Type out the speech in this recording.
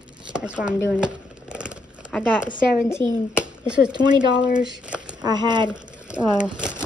That's why I'm doing it. I got 17. This was $20. I had.